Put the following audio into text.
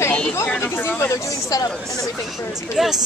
You go over to the gazebo, they're doing setup and everything for Yes.